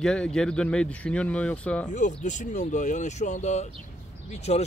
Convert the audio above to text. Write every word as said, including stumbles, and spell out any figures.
Geri dönmeyi düşünüyor mu yoksa? Yok, düşünmüyorum da yani şu anda bir çalış.